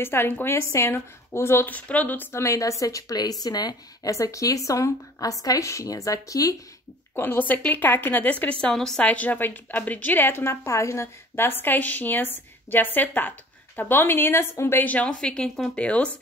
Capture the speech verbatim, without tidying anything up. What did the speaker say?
Estarem conhecendo os outros produtos também da Acetyplace, né? Essa aqui são as caixinhas. Aqui, quando você clicar aqui na descrição no site, já vai abrir direto na página das caixinhas de acetato. Tá bom, meninas? Um beijão, fiquem com Deus.